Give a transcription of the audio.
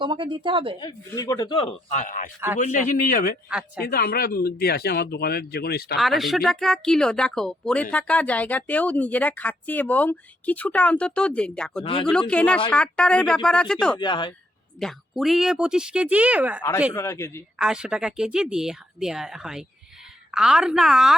তোমাকে দিতে হবে? নিকটে তো আসতে বললে এসে নিয়ে যাবে। আচ্ছা। কিন্তু আমরা দিয়ে আসি আমার দোকানের যে কোনো স্টাফ। 250 টাকা কিলো। দেখো, পড়ে থাকা জায়গাতেও নিজেরা খাচ্ছি এবং কিছুটা অন্তত দেখো যেগুলো কেনা সার টারের ব্যাপার আছে তো। দেওয়া হয়। দেখো 20-25 কেজি। 250 টাকা কেজি। 250 টাকা কেজি দিয়ে দেওয়া হয়। আর না।